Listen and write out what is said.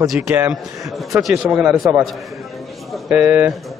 Samochodzikiem. Co ci jeszcze mogę narysować?